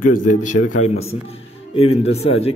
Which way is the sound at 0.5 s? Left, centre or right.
Left.